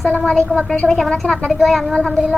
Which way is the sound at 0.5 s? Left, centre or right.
Left.